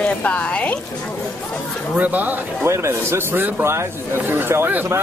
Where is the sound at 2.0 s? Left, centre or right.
Right.